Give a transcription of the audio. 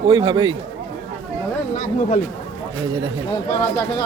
ওইভাবেই। এই যে দেখেন।